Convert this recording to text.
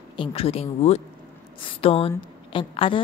including wood, stone, and other